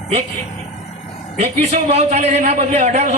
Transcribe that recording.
2100 ભાવ ચાલે છે, એના બદલે 1800.